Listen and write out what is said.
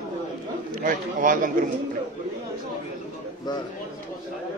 ओए, आवाज बंद करो।